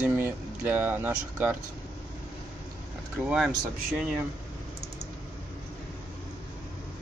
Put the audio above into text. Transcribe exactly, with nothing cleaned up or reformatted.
Для наших карт. Открываем сообщение.